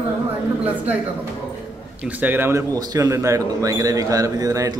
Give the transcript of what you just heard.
ഭയങ്കര ബ്ലെസ്ഡ് ആയിട്ടാണ്. ഇൻസ്റ്റാഗ്രാമിൽ ഒരു പോസ്റ്റ് കണ്ടിട്ടുണ്ടായിരുന്നു, ഭയങ്കര വികാരവിചിതനായിട്ടുള്ള.